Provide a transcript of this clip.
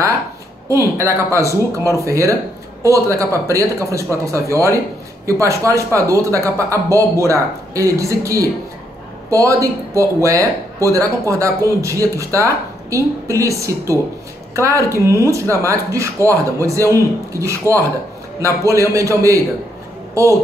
Tá? Um é da capa azul, que é o Mauro Ferreira, outro é da capa preta, que é o Francisco Platão Savioli, e o Pasquale Spadotto da capa abóbora. Ele diz que o E poderá concordar com o dia que está implícito. Claro que muitos gramáticos discordam. Vou dizer um que discorda, Napoleão Mendes Almeida. Outro,